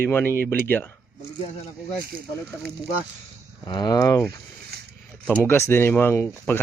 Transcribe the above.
Imo ning ibaligya. Baligya sa nako guys, kay palit ako bugas. Ah. Pamugas din imong.